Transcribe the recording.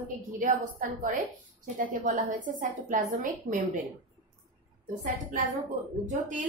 ঘিরে অবস্থান করে, সেটাকে বলা হয়েছে সাইটোপ্লাজমিক মেমব্রেন। তো সাইটোপ্লাজম জটিল।